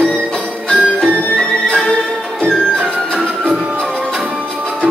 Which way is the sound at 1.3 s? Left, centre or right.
Left.